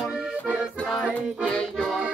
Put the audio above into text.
Fürs neue Jahr.